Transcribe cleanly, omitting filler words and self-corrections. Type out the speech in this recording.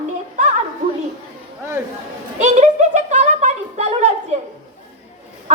নেতা আর গুলি। ইংরেজ দিচ্ছে কালা পানি, সেলুলার জেল।